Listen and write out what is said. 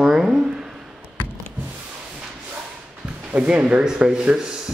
Again, very spacious.